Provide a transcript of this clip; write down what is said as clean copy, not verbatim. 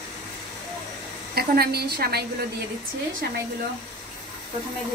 এখন আমি সেমাইগুলো দিয়ে দিচ্ছি। সেমাইগুলো প্রথমে।